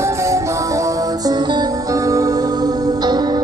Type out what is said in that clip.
Gave my heart to you.